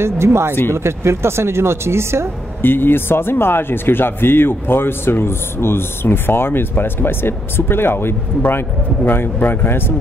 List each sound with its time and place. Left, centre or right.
0.0 s speech: right
2.6 s speech: left